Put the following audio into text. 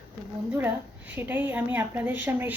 তো বন্ধুরা, সেটাই আমি আপনাদের সামনে।